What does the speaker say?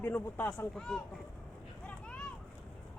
Binubutasan ko po ito.